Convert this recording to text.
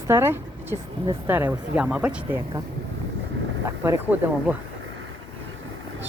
Старе чи не старе? Ось яма, бачите, яка? Так, переходимо, бо.